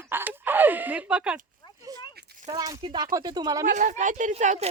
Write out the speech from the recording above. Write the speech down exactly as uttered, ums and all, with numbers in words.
नीट पकड. चला, आणखी दाखवते तुम्हाला मी. मला काहीतरी चावतंय.